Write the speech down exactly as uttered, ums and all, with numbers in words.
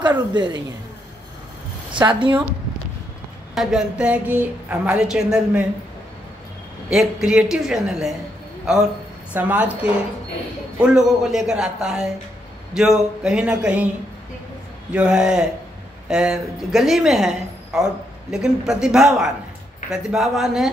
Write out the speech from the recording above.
का रूप दे रही हैं। साथियों, आप जानते हैं कि हमारे चैनल में एक क्रिएटिव चैनल है और समाज के उन लोगों को लेकर आता है जो कहीं ना कहीं जो है गली में है और लेकिन प्रतिभावान है, प्रतिभावान है।